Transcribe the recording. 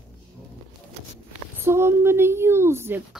So I'm gonna use it.